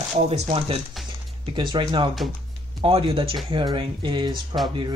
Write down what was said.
Always wanted, because right now the audio that you're hearing is probably